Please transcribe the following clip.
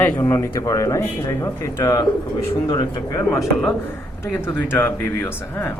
এই জন্য নিতে পারে নাই। যাই হোক, এটা খুবই সুন্দর একটা পেয়ার মাশাআল্লাহ। এটা কিন্তু দুইটা বেবি আছে, হ্যাঁ।